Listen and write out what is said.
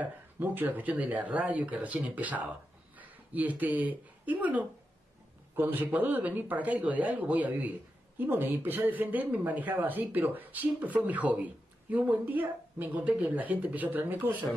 Mucho la cuestión de la radio que recién empezaba. Y bueno, cuando se cuadró de venir para acá, digo, de algo voy a vivir. Y bueno, y empecé a defenderme, manejaba así, pero siempre fue mi hobby. Y un buen día me encontré que la gente empezó a traerme cosas.